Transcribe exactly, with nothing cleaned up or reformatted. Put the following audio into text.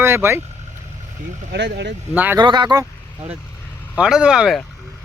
ભાઈ? અડદ, અડદ. નાગરો કાકો? અડદ. અડદ વાવે.